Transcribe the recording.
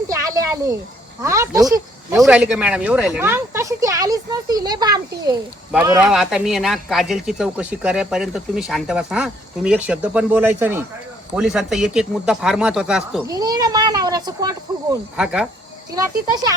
ती आले आले. हा तशी. येऊ राहिले का मॅडम, येऊ राहिले ना? मग तशी ती आलीच नसती, लय भामटी आहे. बाबूराव, आता मी आहे ना काजलची चौकशी करेपर्यंत तुम्ही शांत बसा हा. तुम्ही एक शब्द पण बोलायचा नाही. पोलिसांचा एक एक मुद्दा फार महत्वाचा असतो. गेली ना मानावराचं पोट फुगून. हा का? तिला ती तशी.